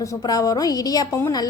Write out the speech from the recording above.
சூப்பராக வரும். இடியாப்பமும் நல்லா.